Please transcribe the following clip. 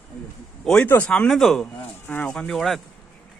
ওই তো সামনে তো, হ্যাঁ ওখান দিয়ে ওড়ায় তো।